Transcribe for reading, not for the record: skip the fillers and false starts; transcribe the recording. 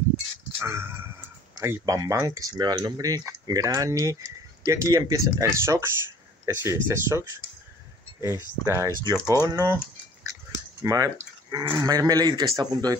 Ay, Bam Bam, que se me va el nombre, Granny. Y aquí empieza el Sox, sí, este es Sox. Esta es Yoko Ono. Marmalade, que está a punto de